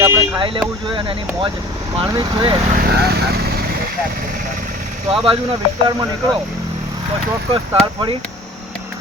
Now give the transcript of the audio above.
આપણે ખાઈ લેવું જોઈએ અને એની મોજ માણવી જ જોઈએ. તો આ બાજુના વિસ્તારમાં નીકળો તો ચોક્કસ તારફળી.